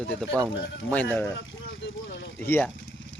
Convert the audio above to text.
होते तर पाहुणं मैंदळ या.